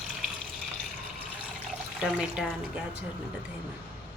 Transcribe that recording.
ટમેટા અને ગાજર ને બધા એમાં.